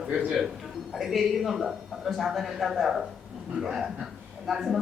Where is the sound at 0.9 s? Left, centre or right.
Centre.